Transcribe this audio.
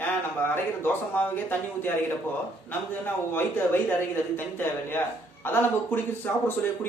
நம்ம அரைக்கிற தோசை மாவுக்கே தண்ணி ஊற்றி அரைக்கிறப்போ நமக்கு என்ன வயிறு அரைக்கிறதுக்கு தண்ணி தேவை இல்லையா? அதான் நம்ம குடிக்கிற சாப்பிட சொல்லி.